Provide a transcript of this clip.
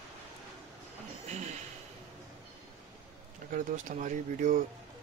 अगर दोस्त हमारी वीडियो।